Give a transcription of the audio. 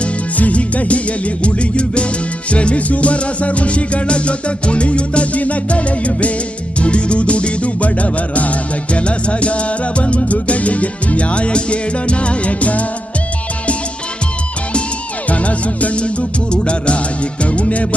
ಸಿಹಿ ಕಹಿಯಲಿ ಉಳಿಯುವೆ, ಶ್ರಮಿಸುವ ರಸ ಋಷಿಗಳ ಜೊತೆ ಕುಣಿಯುತ ದಿನ ಕಳೆಯುವೆ. ದುಡಿದು ದುಡಿದು ಬಡವರಾದ ಕೆಲಸಗಾರ ಬಂಧುಗಳಿಗೆ ನ್ಯಾಯ ಕೇಳ ನಾಯಕ. ಕನಸು ಕಂಡು ಕುರುಡರಾಗಿ ಕರುಣೆ.